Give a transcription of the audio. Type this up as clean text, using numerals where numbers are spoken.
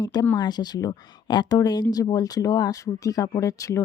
নিতে মা এসেছিলো। এত রেঞ্জ বলছিল, আর সুতি কাপড়ের ছিল।